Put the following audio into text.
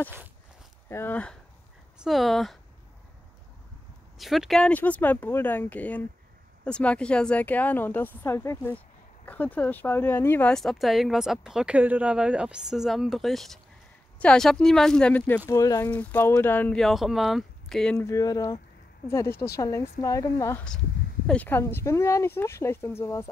Ja. So. Ich würde gerne, ich muss mal bouldern gehen. Das mag ich ja sehr gerne und das ist halt wirklich kritisch, weil du ja nie weißt, ob da irgendwas abbröckelt oder ob es zusammenbricht. Tja, ich habe niemanden, der mit mir bouldern, wie auch immer, gehen würde. Sonst hätte ich das schon längst mal gemacht. Ich bin ja nicht so schlecht in sowas.